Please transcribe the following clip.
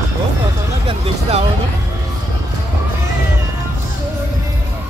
Oh, toto na ganding sa tao, no?